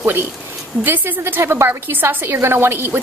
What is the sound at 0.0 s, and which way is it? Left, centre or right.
A woman's voice, right.